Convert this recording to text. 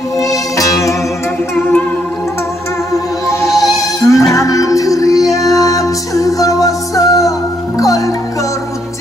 남들이야 즐거워서 껄껄.